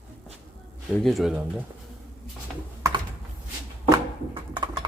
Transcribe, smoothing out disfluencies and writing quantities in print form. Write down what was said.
얘기해줘야 되는데.